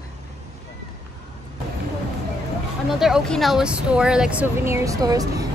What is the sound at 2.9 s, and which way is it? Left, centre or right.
Speech, centre.